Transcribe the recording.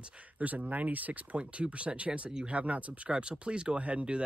There's a 96.2% chance that you have not subscribed, so please go ahead and do that.